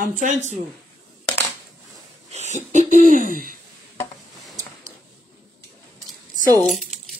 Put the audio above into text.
I'm trying to. So.